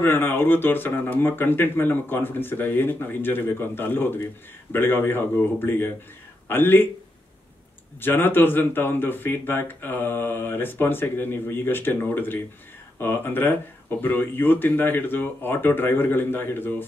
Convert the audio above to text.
ಅವ್ರಿಗೂ ತೋರ್ಸೋಣ, ನಮ್ಮ ಕಂಟೆಂಟ್ ಮೇಲೆ ನಮಗೆ ಕಾನ್ಫಿಡೆನ್ಸ್ ಇದೆ, ಏನಕ್ಕೆ ನಾವು ಹಿಂಜರಿಬೇಕು ಅಂತ ಅಲ್ಲಿ ಹೋದ್ವಿ ಬೆಳಗಾವಿ ಹಾಗೂ ಹುಬ್ಳಿಗೆ. ಅಲ್ಲಿ ಜನ ತೋರಿಸಿದಂಥ ಒಂದು ಫೀಡ್ಬ್ಯಾಕ್, ರೆಸ್ಪಾನ್ಸ್ ಹೇಗಿದೆ ನೀವು ಈಗಷ್ಟೇ ನೋಡಿದ್ರಿ. ಅಂದ್ರೆ ಒಬ್ರು ಯೂತ್ ಇಂದ ಹಿಡಿದು ಆಟೋ ಡ್ರೈವರ್ಗಳಿಂದ ಹಿಡಿದು.